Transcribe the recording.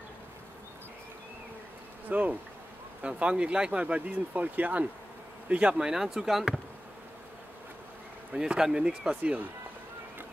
So, dann fangen wir gleich mal bei diesem Volk hier an. Ich habe meinen Anzug an und jetzt kann mir nichts passieren.